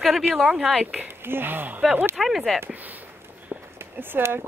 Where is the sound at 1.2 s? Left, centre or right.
Right.